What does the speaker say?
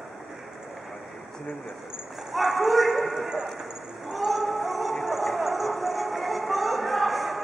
1年ぐらい。